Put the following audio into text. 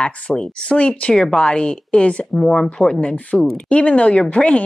Sleep. Sleep to your body is more important than food, even though your brain